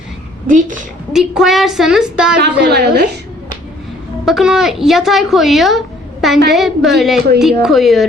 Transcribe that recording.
Dik. Dik koyarsanız daha güzel Daha kolay olur. Bakın o yatay koyuyor. Ben de böyle dik koyuyorum.